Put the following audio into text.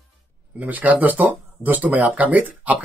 नमस्कार दोस्तों, मैं आपका मित्र, आपका।